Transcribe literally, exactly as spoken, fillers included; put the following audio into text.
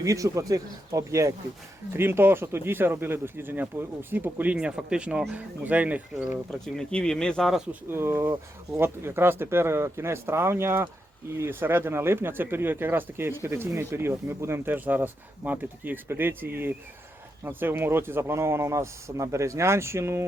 Відшук оцих об'єктів. Крім того, що тоді ще робили дослідження, по- усі покоління фактично музейних е, працівників. І ми зараз, ус- е, от якраз тепер е, кінець травня і середина липня, це період, якраз такий експедиційний період. Ми будемо теж зараз мати такі експедиції. На цьому році заплановано у нас на Березнянщину.